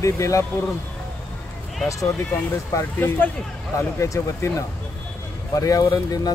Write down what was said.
Belapur Rashtrawadi Congress party तालुक्याच्या वतीनं पर्यावरण.